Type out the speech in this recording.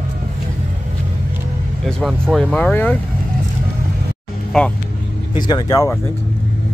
There's one for you, Mario. Oh, he's going to go, I think.